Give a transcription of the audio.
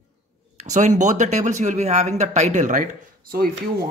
So in both the tables you will be having the title, right? So if you